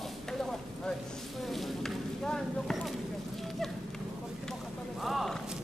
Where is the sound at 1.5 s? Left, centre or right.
Centre.